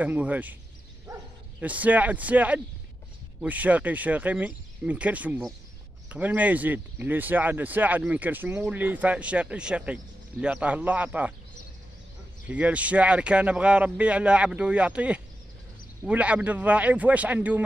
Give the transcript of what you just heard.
فهموهاش. الساعد ساعد والشاقي شاقي من كرش امه قبل ما يزيد. اللي ساعد ساعد من كرش امه، واللي شاقي شاقي، اللي عطاه الله عطاه. قال الشاعر: كان بغى ربي على عبده يعطيه، والعبد الضعيف واش عنده.